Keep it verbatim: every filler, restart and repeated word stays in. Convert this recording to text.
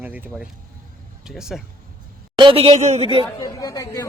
দিতে পারি, ঠিক আছে? এদিকে, এদিকে।